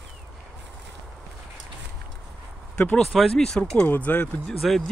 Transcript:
Ты просто возьмись рукой вот за это.